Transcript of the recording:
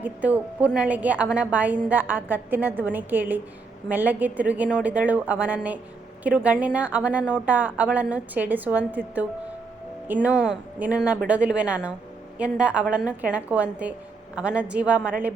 ಆಗಿತ್ತು ಪೂರ್ಣಳಿಗೆ ಅವನ ಬಾಯಿಂದ ಆ ಗತ್ತಿನ ಧ್ವನಿ ಕೇಳಿ. ಮೆಲ್ಲಗೆ ತಿರುಗಿ ನೋಡಿದಳು ಅವನನ್ನೇ. ಕಿರುಗಣ್ಣಿನ ಅವನ ನೋಟ ಅವಳನ್ನು ಛೇಡಿಸುವಂತಿತ್ತು. "ಇನ್ನೂ ನಿನ್ನನ್ನ ಬಿಡೋದಿಲ್ವೇ ನಾನು?" ಎಂದ ಅವಳನ್ನು ಕೆಣಕುವಂತೆ. ಅವನ ಜೀವ ಮರಳಿ.